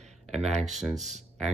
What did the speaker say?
and anxious.